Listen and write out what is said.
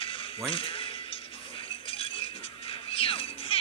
Wink.